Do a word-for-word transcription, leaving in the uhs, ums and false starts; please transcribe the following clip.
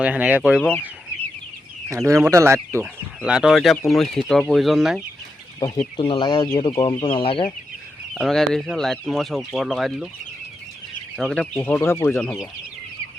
সেনেকৈ কৰিব। দুই নম্বৰতে লাইটটো, লাইটৰ এতিয়া কোনো হিটৰ প্ৰয়োজন নাই, তো হিটটো নালাগে, যিহেতু গৰমটো নালাগে। আপোনালোকে দেখিছে, লাইট মই চব ওপৰত লগাই দিলোঁ। ধৰক এতিয়া পোহৰটোহে প্ৰয়োজন হ'ব।